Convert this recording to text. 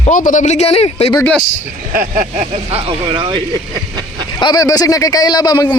Oh, patabaligyan eh, fiberglass. Sao ko na oy. Ah, basig nakakaila ba?